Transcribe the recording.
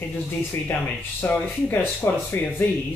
It does D3 damage. So if you get a squad of 3 of these,